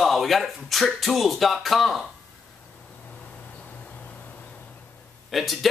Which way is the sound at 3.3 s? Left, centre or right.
Left.